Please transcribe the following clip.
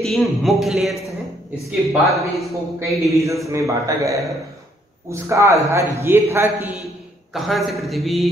तीन मुख्य लेयर्स हैं। इसके बाद में इसको कई डिवीजन्स में बांटा गया है। उसका आधार ये था कि कहाँ से पृथ्वी